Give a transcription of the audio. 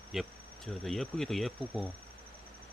예쁘기도 예쁘고.